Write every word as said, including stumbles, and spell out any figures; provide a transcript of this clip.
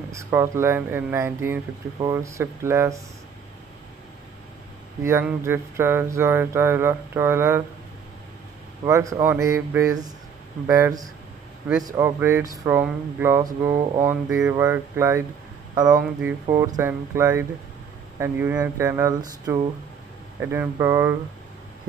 Scotland in nineteen fifty-four, shiftless young drifter Joe Taylor works on a barge which operates from Glasgow on the River Clyde along the Forth and Clyde and Union Canals to Edinburgh.